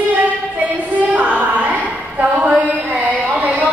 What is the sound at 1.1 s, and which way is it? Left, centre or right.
Female singing, right.